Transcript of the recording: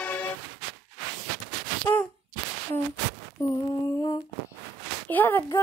You have a good.